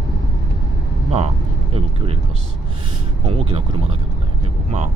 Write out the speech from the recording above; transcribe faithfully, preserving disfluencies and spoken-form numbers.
まあ、結構距離あります。まあ、大きな車だけどね、結構まあ。